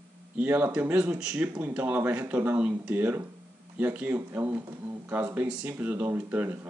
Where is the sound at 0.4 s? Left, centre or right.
Right.